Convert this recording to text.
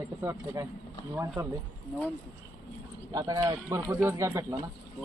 कसं वाटतं काय? निवांत चाललंय? निवांत. आता काय भरपूर दिवस गॅप भेटला ना?